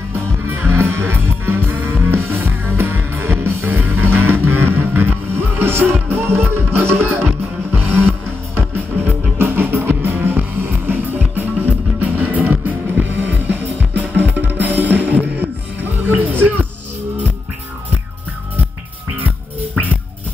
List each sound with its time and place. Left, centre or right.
0.1 s music: right
3.6 s music: right
7.2 s music: right
8.5 s music: right